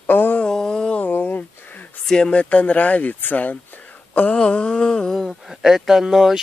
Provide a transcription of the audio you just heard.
О, всем это нравится. О, эта ночь.